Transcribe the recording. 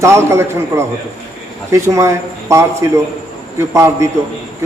চাল কালেকশন করা হতো। সেই সময় পাড় ছিল, কেউ পাড় দিত, কেউ।